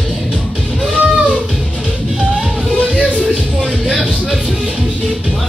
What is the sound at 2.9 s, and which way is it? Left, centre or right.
Music, right.